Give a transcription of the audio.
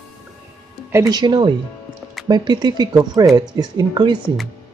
Additionally, my PTV coverage is increasing.